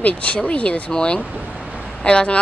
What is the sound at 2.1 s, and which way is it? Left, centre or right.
Speech, left.